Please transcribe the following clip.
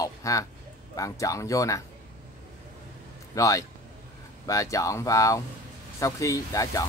Ha. Bạn chọn vô nè. Rồi và chọn vào, sau khi đã chọn.